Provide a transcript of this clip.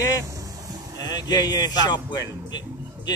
Genyen chanpwèl.